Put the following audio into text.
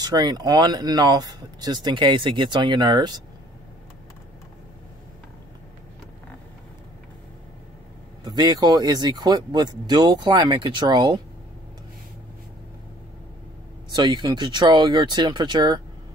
Screen on and off just in case it gets on your nerves. The vehicle is equipped with dual climate control, so you can control your temperature.